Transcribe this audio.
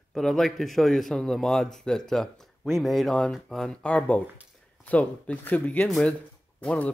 But I'd like to show you some of the mods that we made on our boat. So to begin with, one of the